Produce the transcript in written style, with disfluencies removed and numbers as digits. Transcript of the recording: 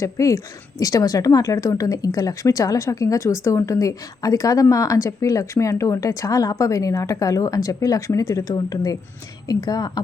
చెప్పి ఇష్టం వచ్చినట్టు మాట్లాడుతూ ఉంటుంది. ఇంకా లక్ష్మి చాలా షాకింగ్గా చూస్తూ ఉంటుంది. అది కాదమ్మా అని చెప్పి లక్ష్మి అంటూ ఉంటే, చాలా ఆపవే నీ నాటకాలు అని చెప్పి లక్ష్మిని తిడుతూ ఉంటుంది. ఇంకా.